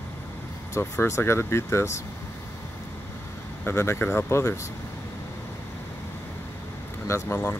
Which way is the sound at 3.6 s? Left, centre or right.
Left.